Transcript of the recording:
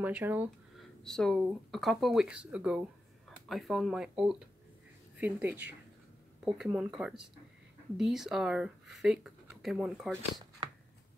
My channel. So a couple weeks ago, I found my old vintage Pokemon cards. These are fake Pokemon cards.